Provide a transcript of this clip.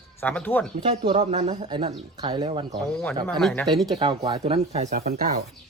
3,000ถ้วน ไม่ใช่ตัวรอบนั้นนะไอ้นั่นขายแล้ววันก่อน โอ้อันนี้มาใหม่นะ แต่นี่จะเก่ากว่าตัวนั้นขาย3,900